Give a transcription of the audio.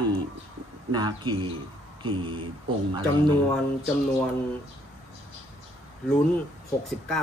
นะกี่องค์อะไร จำนวน ลุ้น 69